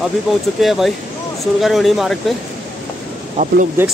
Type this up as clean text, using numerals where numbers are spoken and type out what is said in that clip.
अभी पहुंच चुके हैं भाई स्वर्गारोहिणी मार्ग पे, आप लोग देख।